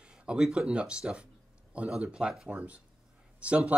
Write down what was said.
I'll be putting up stuff on other platforms. Some